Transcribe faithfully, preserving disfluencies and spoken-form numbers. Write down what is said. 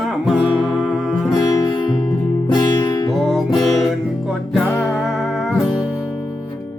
มา บ่เมินก็จ้า